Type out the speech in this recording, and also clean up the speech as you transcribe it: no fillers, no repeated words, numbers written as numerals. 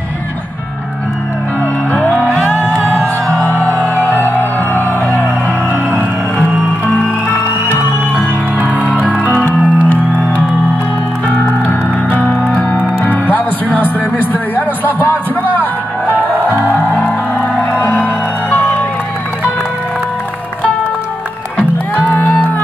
Klávesový nástroj Mr. Jaroslav Bác Novák.